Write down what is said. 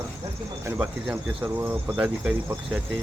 आणि बाकीचे आमचे सर्व पदाधिकारी पक्षाचे.